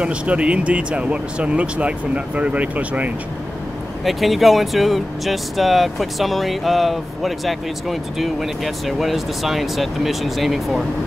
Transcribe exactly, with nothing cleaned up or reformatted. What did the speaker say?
Going to study in detail what the sun looks like from that very, very close range. Hey, can you go into just a quick summary of what exactly it's going to do when it gets there? What is the science that the mission is aiming for?